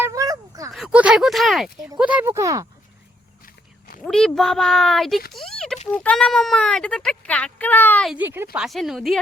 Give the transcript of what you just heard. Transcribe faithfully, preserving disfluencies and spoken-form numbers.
কোথায় কোথায় কোথায় পোকা? উরি বাবা, এটা কি? এটা পোকা না মামা, এটা তো একটা কাঁকড়া। এই যে এখানে পাশে নদী।